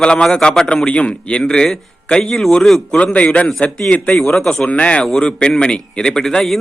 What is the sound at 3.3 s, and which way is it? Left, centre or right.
A man's voice, centre.